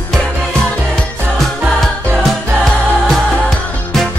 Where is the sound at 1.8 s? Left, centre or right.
Centre.